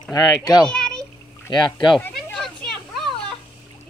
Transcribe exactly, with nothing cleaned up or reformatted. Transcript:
All right, go. Ready, Daddy? Yeah, go. I didn't touch the umbrella.